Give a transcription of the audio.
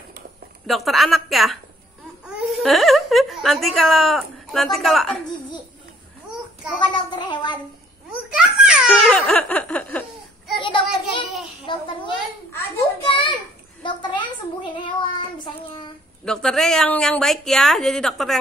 Dokter anak ya? Nanti kalau dokter gigi. Bukan dokter hewan. Bukan. Iya, dokternya bukan. Dokternya yang sembuhin hewan bisanya. Dokternya yang baik ya, jadi dokter yang